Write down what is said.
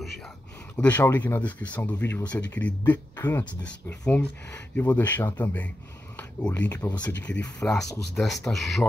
Elogiado. Vou deixar o link na descrição do vídeo para você adquirir decantes desse perfume e vou deixar também o link para você adquirir frascos desta joia.